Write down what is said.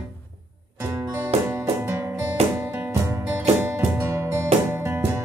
(no speech)